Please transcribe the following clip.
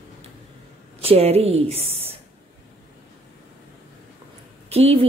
Cherries. Kiwi.